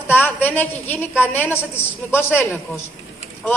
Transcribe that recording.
Αυτά δεν έχει γίνει κανένας αντισεισμικός έλεγχος. Ο